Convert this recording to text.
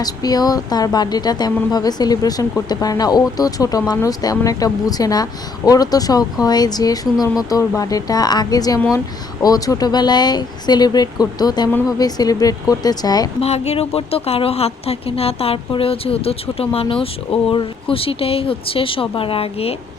আসপিও তার বার্থডেটা তেমনভাবে সেলিব্রেশন করতে পারে না। ও তো ছোট মানুষ, তেমন একটা বুঝে না। ওরও তো শখ হয় যে সুন্দর মতো ওর বার্থডেটা আগে যেমন ও ছোটোবেলায় সেলিব্রেট করতো তেমনভাবেই সেলিব্রেট করতে চায়। ভাগ্যের ওপর তো কারো হাত থাকে না, তারপরেও যেহেতু ছোট মানুষ ওর খুশিটাই হচ্ছে সবার আগে।